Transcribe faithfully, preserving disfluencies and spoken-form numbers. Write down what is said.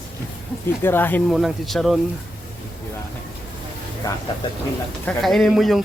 Titirahin mo ng chicharon. Kakatatin lang. Kakainin mo yung